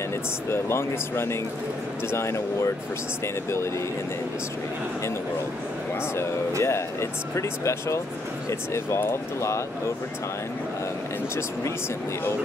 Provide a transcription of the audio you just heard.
And it's the longest running design award for sustainability in the industry, in the world. Wow. So yeah, it's pretty special. It's evolved a lot over time, and just recently, over